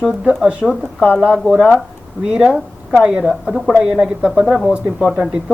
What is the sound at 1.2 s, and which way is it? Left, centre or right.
Speech, centre.